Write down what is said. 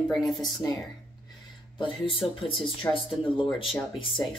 Bringeth a snare, but whoso puts his trust in the Lord shall be safe.